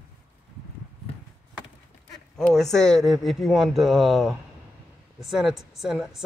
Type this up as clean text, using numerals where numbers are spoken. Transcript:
Oh, it said if you wanted the sanitizer.